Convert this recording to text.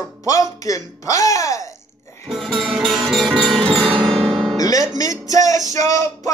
Pumpkin pie. Let me taste your